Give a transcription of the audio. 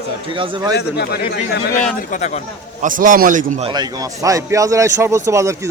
ঠিক আছে ভাই, ধন্যবাদ। আসসালামু আলাইকুম ভাই। ওয়ালাইকুম আসসালাম। ভাই, পেঁয়াজের আজ সর্বোচ্চ বাজার কি?